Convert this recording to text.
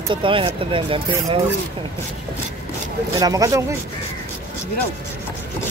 තමයි නැත්තම් දැන් පේන්නේ. මේ නම මොකද්ද උන්ගේ? විනව්.